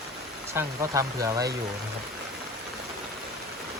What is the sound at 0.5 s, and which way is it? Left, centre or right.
Speech, centre.